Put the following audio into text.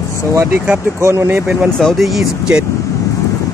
สวัสดีครับทุกคนวันนี้เป็นวันเสาร์ที่ 27